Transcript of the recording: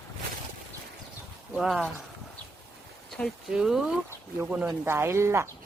와, 철쭉. 요거는 라일락.